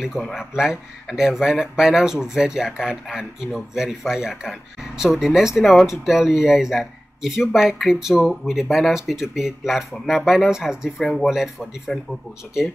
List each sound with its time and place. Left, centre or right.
0.2 s speech: centre
11.0 s speech: centre